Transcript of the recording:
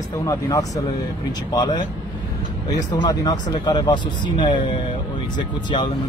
Este una din axele principale. Este una din axele care va susține execuția în